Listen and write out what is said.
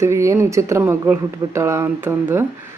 ಏನು ವಿಚಿತ್ರ ಮಗಳು ಹುಟ್ಬಿಟ್ಟಾಳ ಅಂತಂದು.